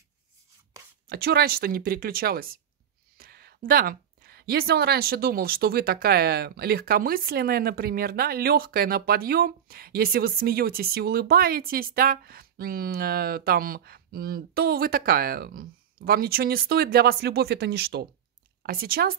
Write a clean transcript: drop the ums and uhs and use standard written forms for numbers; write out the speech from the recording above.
А чё раньше-то не переключалась? Да, если он раньше думал, что вы такая легкомысленная, например, да, легкая на подъем, если вы смеетесь и улыбаетесь, да, там, то вы такая, вам ничего не стоит, для вас любовь — это ничто. А сейчас